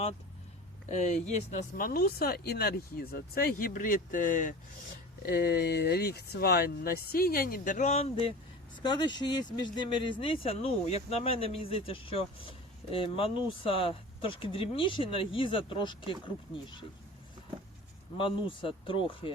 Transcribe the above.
Є у нас Мануса і Наргіза. Це гібрид Рікцвайн насіння, Нідерланди. Сказати, що є між ними різниця. Ну, як на мене, мені здається, що Мануса трошки дрібніший, Наргіза трошки крупніший. Мануса трохи.